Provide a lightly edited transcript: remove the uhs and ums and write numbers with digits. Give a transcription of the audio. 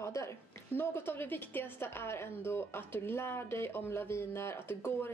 Något av det viktigaste är ändå att du lär dig om laviner, att du går